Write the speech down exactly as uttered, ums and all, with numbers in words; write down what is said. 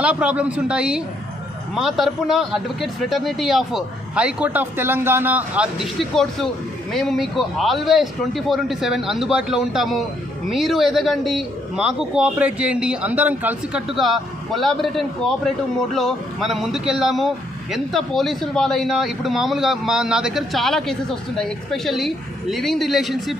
చాలా ప్రాబ్లమ్స్ ఉంటాయి. మా తరపున advocates fraternity of High Court of Telangana or district courts, మేము మీకు always twenty four into seven అందుబాటులో ఉంటాము. మీరు ఎదగండి, మాకు కోఆపరేట్ చేయండి. అందరం కలిసికట్టుగా collaborate and cooperative మోడ్లో మనం ముందుకెళ్దాము. ఎంత పోలీసులు వాళ్ళైనా, ఇప్పుడు మామూలుగా మా నా దగ్గర చాలా కేసెస్ వస్తుంటాయి, especially living relationship.